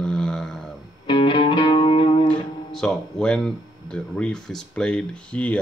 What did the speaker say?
So when the riff is played here.